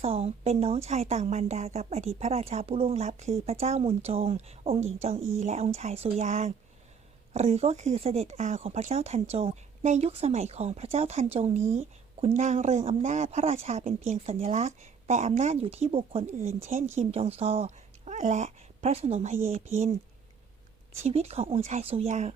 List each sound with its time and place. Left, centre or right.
0.0 s a woman's voice: right
21.0 s a woman's voice: right